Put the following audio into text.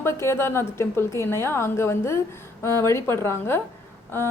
கேதார்நாத் டெம்பிளுக்கு இணையாக அங்கே வந்து வழிபடுறாங்க.